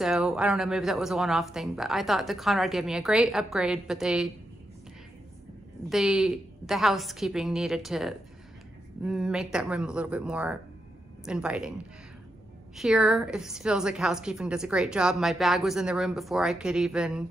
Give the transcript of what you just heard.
So I don't know, maybe that was a one-off thing, but I thought the Conrad gave me a great upgrade, but the housekeeping needed to make that room a little bit more inviting. Here, it feels like housekeeping does a great job. My bag was in the room before I could even